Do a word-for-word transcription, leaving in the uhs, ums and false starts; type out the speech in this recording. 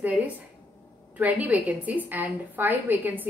There is twenty vacancies and five vacancies.